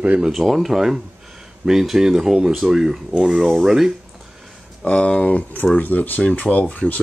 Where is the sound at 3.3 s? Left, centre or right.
Centre.